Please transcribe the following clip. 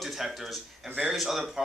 Detectors, and various other